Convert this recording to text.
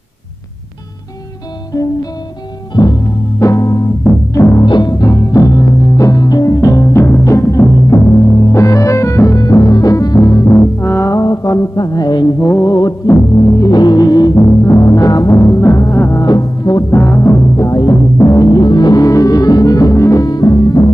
អោកនសែងហូតជីអោណាមុនណាហូតដល់ដៃស្រី។